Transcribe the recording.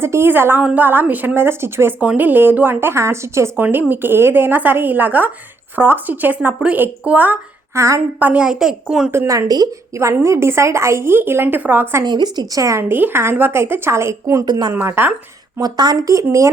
It is ఎలా ఉందో అలా మిషన్ మీద స్టిచ్ వేసుకోండి, లేదు అంటే హ్యాండ్ స్టిచ్ చేసుకోండి. మీకు ఏదైనా సరే ఇలాగా ఫ్రాక్ స్టిచ్ చేసినప్పుడు ఎక్కువ హ్యాండ్ పని అయితే ఎక్కువ ఉంటుందండి. ఇవన్నీ డిసైడ్ అయ్యి ఇలాంటి ఫ్రాక్స్ అనేవి స్టిచ్ చేయండి. హ్యాండ్ వర్క్ అయితే చాలా ఎక్కువ ఉంటుందన్నమాట. మొత్తానికి నేను.